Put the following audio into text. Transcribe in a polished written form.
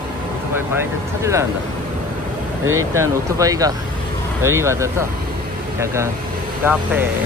오토바이 방에서 터질라 한다. 여기 일단 오토바이가 열이 받아서 약간 카페.